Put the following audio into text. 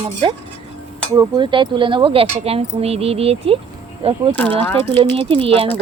মধ্যে পুরোপুরিটাই তুলে নেবো। গ্যাসটাকে আমি কমিয়ে দিয়ে দিয়েছি। এবার পুরো চিংড়ি মাছটাই তুলে নিয়েছি, নিয়ে আমি।